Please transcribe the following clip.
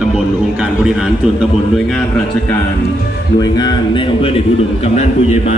ตำบลองค์การบริหารส่วนตำบลหน่วยงานราชการ หน่วยงานในอำเภอเดชอุดมกำนันผู้ใหญ่บ้าน